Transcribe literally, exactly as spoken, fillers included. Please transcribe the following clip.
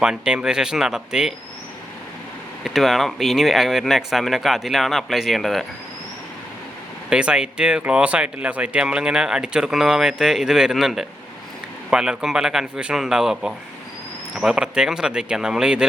One time registration നടത്തി ഇട്ട് വേണം ഇനി വരുന്ന എക്സാമിനൊക്കെ അതിലാണ് അപ്ലൈ ചെയ്യേണ്ടത്. ഇപ്പോൾ ഈ സൈറ്റ് ക്ലോസ് ആയിട്ടില്ല. സൈറ്റ് നമ്മളിങ്ങനെ അടിച്ചു കൊടുക്കുന്ന സമയത്ത് ഇത് വരുന്നുണ്ട്. പലർക്കും പല കൺഫ്യൂഷനും ഉണ്ടാവും. അപ്പോൾ അപ്പോൾ അത് പ്രത്യേകം ശ്രദ്ധിക്കുക. നമ്മൾ ഇതിൽ.